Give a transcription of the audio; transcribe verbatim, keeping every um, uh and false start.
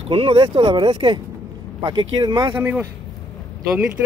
Con uno de estos, la verdad es que, ¿para qué quieres más, amigos? dos mil tres.